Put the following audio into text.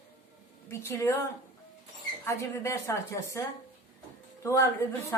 1 kilo acı biber salçası, doğal öbür.